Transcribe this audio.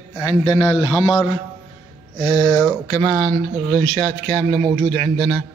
عندنا الهمر، وكمان الرنشات كاملة موجودة عندنا.